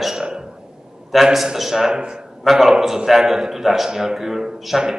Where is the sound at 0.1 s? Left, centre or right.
Centre.